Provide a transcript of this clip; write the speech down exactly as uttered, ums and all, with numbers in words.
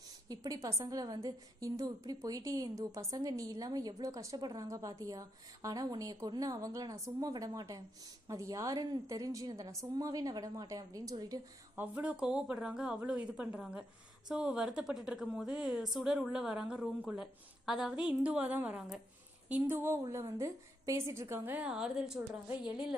இப்படி பசங்களை வந்து இந்து இப்படி போயிட்டே இந்து, பசங்க நீ இல்லாமல் எவ்வளோ கஷ்டப்படுறாங்க பாத்தியா, ஆனால் உன்னைய கொன்ன அவங்கள நான் சும்மா விட மாட்டேன், அது யாருன்னு தெரிஞ்சு அதை நான் சும்மாவே நான் விட மாட்டேன் அப்படின்னு சொல்லிட்டு அவ்வளோ கோவப்படுறாங்க, அவ்வளோ இது பண்ணுறாங்க. ஸோ வருத்தப்பட்டுட்டு இருக்கும் போது சுடர் உள்ளே வராங்க ரூம்குள்ளே. அதாவது இந்துவாக தான் வராங்க. இந்துவா உள்ளே வந்து பேசிகிட்டு இருக்காங்க, ஆறுதல் சொல்கிறாங்க. எழில்.